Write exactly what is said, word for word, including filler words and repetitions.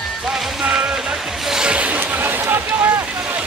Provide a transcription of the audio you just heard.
Waarom uh, lijkt het zo?